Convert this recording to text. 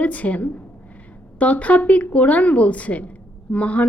বলেছেন, তথাপি কোরআন বলছে মহান।